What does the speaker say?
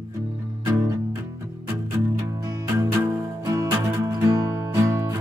(no speech)